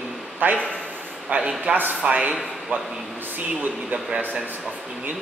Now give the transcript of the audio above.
In class 5, what we will see would be the presence of immune